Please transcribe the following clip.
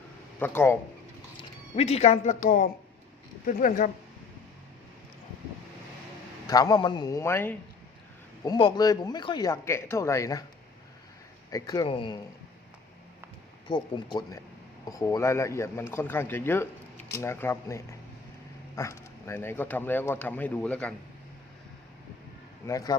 ประกอบ วิธีการประกอบเพื่อนๆครับ ถามว่ามันหมูไหม ผมบอกเลยผมไม่ค่อยอยากแกะเท่าไหร่นะ ไอ้เครื่องพวกปุ่มกดเนี่ยโอ้โหรายละเอียดมันค่อนข้างจะเยอะนะครับนี่อ่ะไหนๆก็ทำแล้วก็ทำให้ดูแล้วกันนะครับ